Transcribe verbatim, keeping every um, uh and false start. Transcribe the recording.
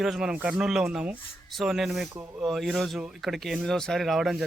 ఈరోజు మనం కర్నూలులో ఉన్నాము. సో నేను మీకు ఆ, ఈరోజు ఇక్కడికి ఎనిమిదవసారి రావడం జరిగింది.